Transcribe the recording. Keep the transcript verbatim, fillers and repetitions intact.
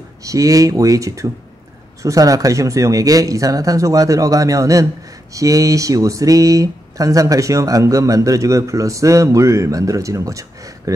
씨에이오에이치 투 수산화 칼슘 수용액에 이산화탄소가 들어가면은 씨에이씨오쓰리 탄산칼슘 앙금 만들어지고 플러스 물 만들어지는 거죠. 그래서